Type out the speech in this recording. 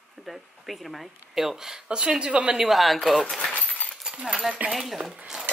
Leuk. Puntje naar mij. Heel. Wat vindt u van mijn nieuwe aankoop? Nou, lijkt me heel leuk.